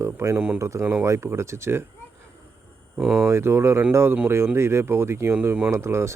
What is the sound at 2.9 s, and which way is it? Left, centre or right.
Speech, centre.